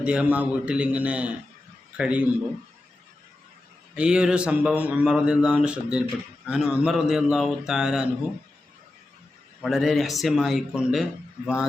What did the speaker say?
അദ്ദേഹം ആ വീട്ടിലിങ്ങനെ കഴിയുമ്പോൾ ഈ ഒരു സംഭവം ഉമർ റളിയല്ലാഹു ശ്രദ്ധയിൽപ്പെട്ടു. അങ്ങനെ ഉമർ റളിയല്ലാഹു തആല അൻഹു വളരെ രഹസ്യമായിക്കൊണ്ട്.